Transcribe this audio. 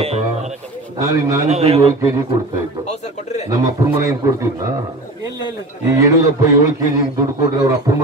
ನಾನಿದ್ದ 7 KG ಕೊಡ್ತಾ ಇದ್ದು, ನಮ್ಮ ಅಪ್ಪನ ಮನೆ ಕೊಡ್ತಿದ್ದ. ಈ ಯಡಿಯೂರಪ್ಪ 7 ಕೆಜಿ ದುಡ್ಡು ಕೊಟ್ರೆ ಅವ್ರ ಅಪ್ಪನ.